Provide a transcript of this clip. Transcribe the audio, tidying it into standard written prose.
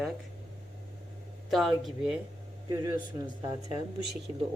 Dağ gibi görüyorsunuz zaten. Bu şekilde.